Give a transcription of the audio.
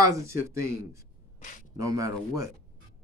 Positive things, no matter what.